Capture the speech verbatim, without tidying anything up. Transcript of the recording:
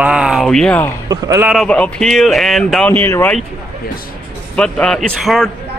Wow, yeah. A lot of uphill and downhill, right? Yes. But uh, it's hard.